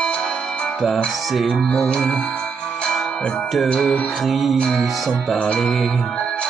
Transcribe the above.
Par ces mots, elle te crie sans parler.